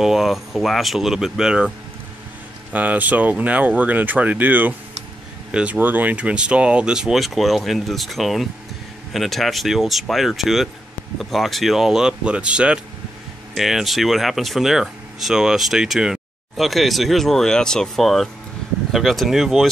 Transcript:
Last a little bit better. So now what we're going to try to do is we're going to install this voice coil into this cone and attach the old spider to it, epoxy it all up, let it set, and see what happens from there. So stay tuned. Okay, so here's where we're at so far. I've got the new voice